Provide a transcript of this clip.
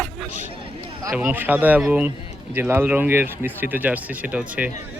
এবং সাদা এবং যে লাল রঙের মিশ্রিত জার্সি সেটা হচ্ছে।